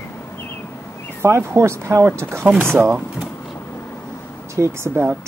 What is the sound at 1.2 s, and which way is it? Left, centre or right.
Speech, right.